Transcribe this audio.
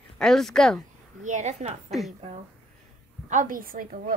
All right, let's go. Yeah, that's not funny, bro. I'll be sleeping.